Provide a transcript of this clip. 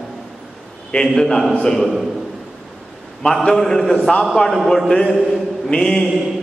என்று நான் சொல்வது. மற்றவர்களுக்கு சாப்பாடு போட்டு நீ